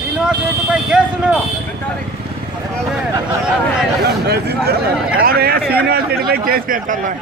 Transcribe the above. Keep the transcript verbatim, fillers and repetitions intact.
శ్రీనివాస్ రెడ్డిపై కేసును శ్రీనివాస్ రెడ్డిపై కేసు పెట్టాలి.